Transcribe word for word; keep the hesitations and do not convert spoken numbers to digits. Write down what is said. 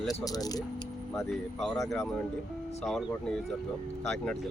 మల్లేశ్వరరావు అండి. మాది పవరా గ్రామం అండి, సామర్లకోట నియోజకవర్గం, కాకినాడ జిల్లా.